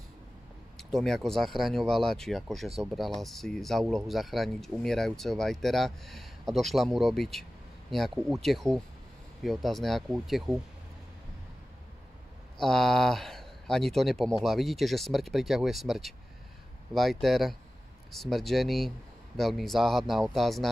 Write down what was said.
Tommy ako zachraňovala, či akože zobrala si za úlohu zachrániť umierajúceho Vajtera a došla mu robiť nejakú útechu, je otázne akú útechu. A ani to nepomohlo. A vidíte, že smrť priťahuje smrť. Vajter, smrť ženy, veľmi záhadná, otázna.